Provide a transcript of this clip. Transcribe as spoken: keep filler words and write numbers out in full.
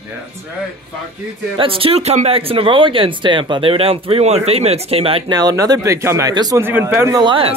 Yeah, that's right. Fuck you, Tampa. That's two comebacks in a row against Tampa. They were down three one with eight minutes, came back. Now another big comeback. This one's even better than the last.